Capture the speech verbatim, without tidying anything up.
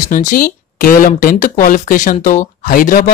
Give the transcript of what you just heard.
నుంచి కేవలం టెన్త్ క్వాలిఫికేషన్తో హైదరాబాద్.